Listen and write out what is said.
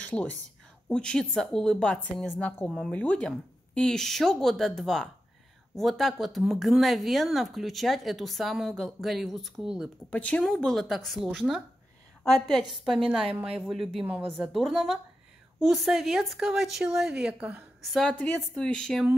Пришлось учиться улыбаться незнакомым людям и еще года два вот так вот мгновенно включать эту самую голливудскую улыбку. Почему было так сложно? Опять вспоминаем моего любимого Задорнова. У советского человека соответствующие